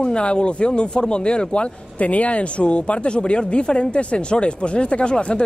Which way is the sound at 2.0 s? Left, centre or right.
Left.